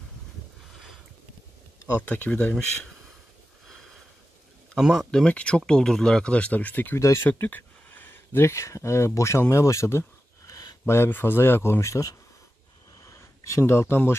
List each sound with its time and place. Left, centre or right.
2.0 s speech: left
4.7 s speech: centre
5.1 s speech: centre
7.0 s speech: left
7.2 s speech: left
10.4 s a sound: left
11.1 s speech: left
13.0 s a sound: left